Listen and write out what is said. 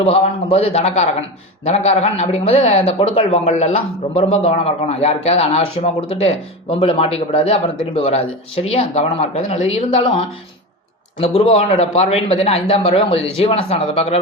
பகவானுங்கும் போது தனக்காரகன் அப்படிங்கும்போது அந்த கொடுக்கல் வாங்கல்லாம் ரொம்ப ரொம்ப கவனமாக இருக்கணும். யாருக்காவது அனாவசியமாக கொடுத்துட்டு வம்பில் மாட்டிக்கப்படாது, அப்புறம் திரும்பி வராது. சரியா? கவனமாக இருக்கிறது நல்லது. இருந்தாலும் இந்த குரு பகவானோட பார்வைன்னு பார்த்தீங்கன்னா ஐந்தாம் பார்வை உங்களுக்கு ஜீவனஸ்தானத்தை பார்க்குற.